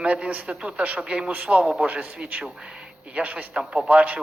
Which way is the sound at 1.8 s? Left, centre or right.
Right.